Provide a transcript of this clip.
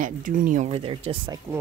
That Dooney over there, just like little.